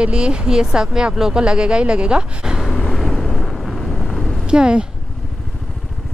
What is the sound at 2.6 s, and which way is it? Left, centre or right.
Vehicle, centre.